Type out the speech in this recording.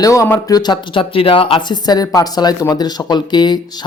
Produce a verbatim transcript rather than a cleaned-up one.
Hello আমার প্রিয় ছাত্রছাত্রীরা, আশিস স্যারের পাঠশালায় তোমাদের সকলকে।